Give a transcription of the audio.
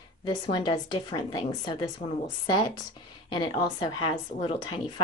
This one does different things. So this one will set, and it also has little tiny